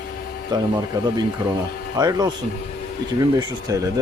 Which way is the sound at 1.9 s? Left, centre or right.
Centre.